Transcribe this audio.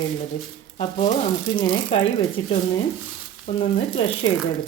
ഉള്ളത്. അപ്പോൾ നമുക്കിങ്ങനെ കൈ വെച്ചിട്ടൊന്നൊന്ന് ക്രഷ് ചെയ്തെടുക്കാം.